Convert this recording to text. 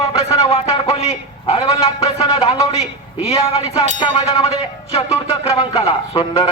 प्रसन्न वाठार कोल्ही, अळवलनाथ प्रसन्न धांगवडी या गाडीचा आजच्या मैदानामध्ये चतुर्थ क्रमांकाला. सुंदर.